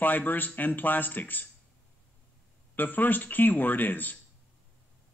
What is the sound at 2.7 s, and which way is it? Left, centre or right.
A man's voice, left.